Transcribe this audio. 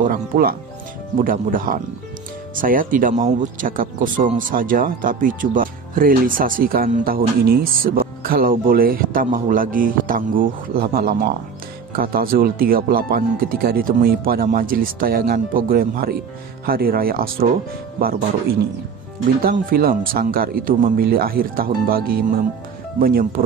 Orang pula. Mudah-mudahan. Saya tidak mau cakap kosong saja, tapi cuba realisasikan tahun ini sebab kalau boleh tak mahu lagi tangguh lama-lama, kata Zul 38 ketika ditemui pada majlis tayangan program Hari Raya Astro baru-baru ini. Bintang filem Sangkar itu memilih akhir tahun bagi menyempurnakan.